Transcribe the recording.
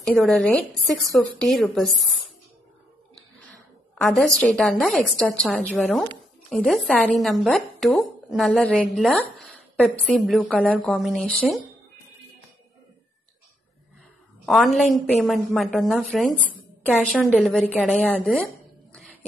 இதோட rate 650 rupees. Other ஸ்டேட்டாக இருந்தால் extra charge வரும். இது சாரீ நம்பர் 2, நல்ல ரெட்ல Pepsi blue colour combination. Online payment மட்டும்தான் friends, cash on delivery கிடையாது.